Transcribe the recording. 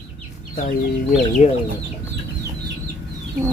ไตเหยื่อยๆ